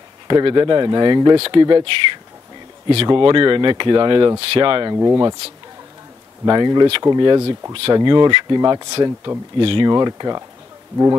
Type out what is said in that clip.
Prevedena je na engleski već, izgovorio je neki dan jedan sjajan glumac na engleskom jeziku sa njujorškim akcentom iz Njujorka, glumac.